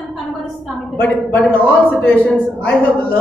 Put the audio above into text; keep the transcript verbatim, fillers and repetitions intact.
కనబరుస్తాం. But but in all situations, I have learned.